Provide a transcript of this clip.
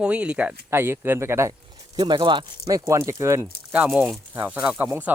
บ่มีอีหลีก็ได้เยอะเกินไปก็ได้ คือหมายความว่าไม่ควรจะเกิน 9 โมงเช้า 9 โมงเช้า